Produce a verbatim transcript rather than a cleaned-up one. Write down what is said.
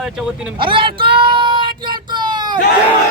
वतीने. अरे येळकोट, येळकोट!